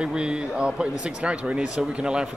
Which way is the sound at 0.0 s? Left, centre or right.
Centre.